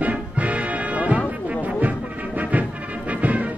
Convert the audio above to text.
到那五个。